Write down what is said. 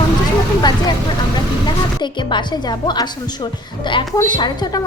50 মতন বাজে। এখন আমরা হিঙ্গলহাট থেকে বাসে যাব আসানসোল। তো এখন 6:30।